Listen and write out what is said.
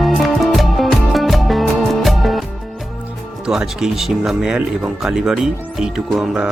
তো আজকে এই সিমলা ম্যাল এবং কালীবাড়ি এইটুকু আমরা